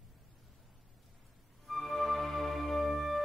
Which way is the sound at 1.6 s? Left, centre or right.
Centre.